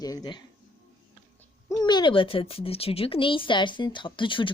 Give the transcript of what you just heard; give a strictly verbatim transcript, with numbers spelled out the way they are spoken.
Merhaba tatlı çocuk. Ne istersin tatlı çocuk?